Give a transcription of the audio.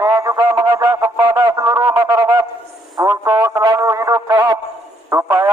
Juga mengajak kepada seluruh masyarakat untuk selalu hidup sehat supaya.